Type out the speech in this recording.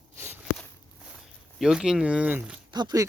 여기는 파프리카.